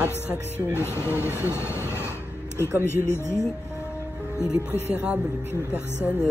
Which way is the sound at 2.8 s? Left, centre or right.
Left.